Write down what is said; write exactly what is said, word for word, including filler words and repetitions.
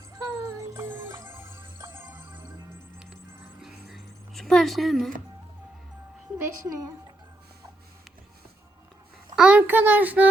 Hayır. Süper mi? Beş ne ya? Arkadaşlar.